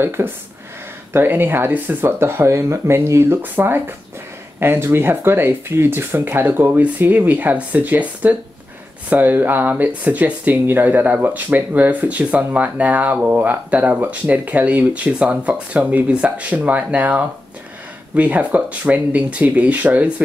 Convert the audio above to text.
Focus. Though anyhow, this is what the home menu looks like. And we have got a few different categories here. We have suggested. So it's suggesting, you know, that I watch Wentworth, which is on right now, or that I watch Ned Kelly, which is on Foxtel Movies Action right now. We have got trending TV shows.